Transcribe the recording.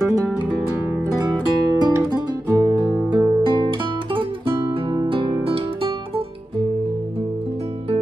(no speech)